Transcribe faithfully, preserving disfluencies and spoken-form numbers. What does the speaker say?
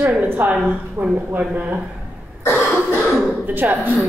During the time when, when uh, the church